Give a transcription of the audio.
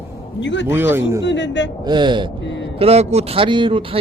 이거 모여 있는. 송도네인데. 예. 예. 그래갖고 다리로 다.